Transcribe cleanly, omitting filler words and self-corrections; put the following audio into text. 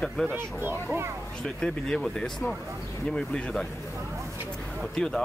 Kad gledaš ovako, što je tebi lijevo desno, njemu je bliže dalje. Ako ti odavde